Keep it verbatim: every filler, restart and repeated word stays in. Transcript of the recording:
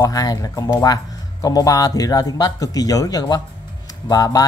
hai là combo ba. Combo ba thì ra tiếng bass cực kỳ dữ nha các bác. Và ba.